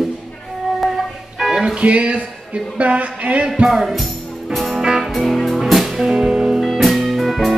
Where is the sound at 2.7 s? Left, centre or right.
Right.